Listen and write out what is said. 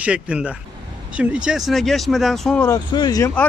Şeklinde. Şimdi içerisine geçmeden son olarak söyleyeceğim.